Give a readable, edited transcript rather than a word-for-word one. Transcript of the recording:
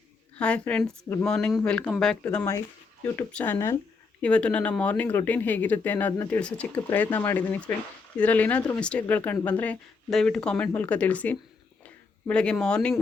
Hi friends, good morning, welcome back to the my YouTube channel. ಇವತ್ತು ನನ್ನ morning routine ಹೇಗಿರುತ್ತೆ ಅನ್ನೋದನ್ನ ತಿಳಿಸೋ ಚಿಕ್ಕ ಪ್ರಯತ್ನ ಮಾಡಿದ್ದೀನಿ ಫ್ರೆಂಡ್. ಇದರಲ್ಲಿ ಏನಾದರೂ ಮಿಸ್ಟೇಕ್ಗಳು ಕಂಡು ಬಂದರೆ ದಯವಿಟ್ಟು ಕಾಮೆಂಟ್ ಮೂಲಕ ತಿಳಿಸಿ. ಬೆಳಗ್ಗೆ ಮಾರ್ನಿಂಗ್.